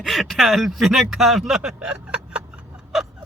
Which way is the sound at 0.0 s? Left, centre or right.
Centre.